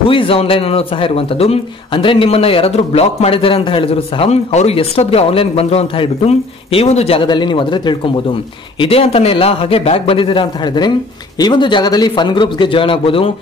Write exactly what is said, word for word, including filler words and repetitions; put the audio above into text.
Who is online ಅನ್ನೋದು ಸಹ ಇರುವಂತದ್ದು. ಅಂದ್ರೆ ನಿಮ್ಮನ್ನ ಯಾರಾದ್ರೂ ಬ್ಲಾಕ್ ಮಾಡಿದ್ದಾರೆ ಅಂತ ಹೇಳಿದ್ರು ಸಹ ಅವರು ಎಷ್ಟೊತ್ತಿಗೆ ಆನ್ಲೈನ್ ಬಂದ್ರು ಅಂತ ಹೇಳ್ಬಿಟ್ಟು ಈ ಒಂದು ಜಾಗದಲ್ಲಿ ನೀವು ಅದ್ರ ತಿಳ್ಕೊಬಹುದು. ಇದೇ ಅಂತಾನೆ ಇಲ್ಲ, ಹಾಗೆ ಬ್ಯಾಕ್ ಬಂದಿದ್ದೀರಾ ಅಂತ ಹೇಳಿದ್ರೆ ಈ ಒಂದು ಜಾಗದಲ್ಲಿ ಫನ್ ಗ್ರೂಪ್ಸ್ಗೆ ಜಾಯ್ನ್ ಆಗ್ಬೋದು.